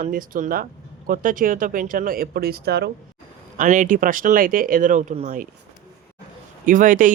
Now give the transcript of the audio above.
అందిస్తుందా? కొత్త చేయూత పెన్షన్లు ఎప్పుడు ఇస్తారు? అనేటి ప్రశ్నలు అయితే ఎదురవుతున్నాయి. ఇవైతే.